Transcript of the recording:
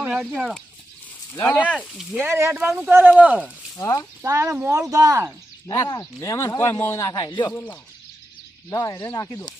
હેડજી હેડો. અરે ઘેર હેડવાનું કર હવે. હા. તારે મોડું થાય. મહેમાન કોઈ મોં ના ખાય. લ્યો. લો, એને નાખી દો.